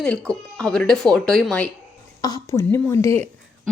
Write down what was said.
നിൽക്കും അവരുടെ ഫോട്ടോയുമായി. ആ പൊന്നുമോന്റെ.